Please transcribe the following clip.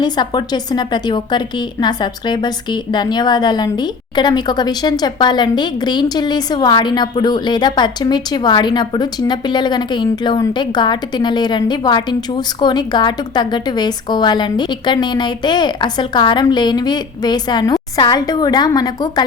Support చేస్తున్న ప్రతి ఒక్కరికి, నా సబ్స్క్రైబర్స్కి ధన్యవాదాలండి. ఇక్కడ మీకు ఒక విషయం చెప్పాలండి. గ్రీన్ చిల్లీస్ వాడినప్పుడు లేదా పచ్చిమిర్చి వాడినప్పుడు చిన్నపిల్లలు కనుక ఇంట్లో ఉంటే ఘాటు తినలేరండి. వాటిని చూసుకొని ఘాటుకు తగ్గట్టు వేసుకోవాలండి. ఇక్కడ నేనైతే అసలు కారం లేనివి వేశాను. సాల్ట్ కూడా మనకు.